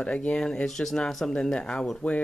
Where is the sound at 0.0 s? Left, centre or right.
Left.